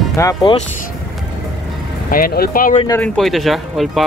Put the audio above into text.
Tapos, ayan, all power na rin po ito siya. All power.